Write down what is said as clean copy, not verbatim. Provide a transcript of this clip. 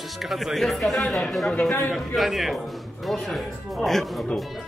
Przeszkadzaj. Jest kapitan tego zawodnika. Kapitanie. Proszę. No tu.